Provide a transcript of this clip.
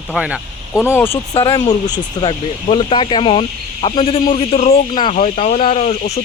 হয় না, কোনো ওষুধ ছাড়াই মুরগি সুস্থ থাকবে। বলে তা কেমন? আপনার যদি মুরগিতে রোগ না হয় তাহলে আর ওষুধ।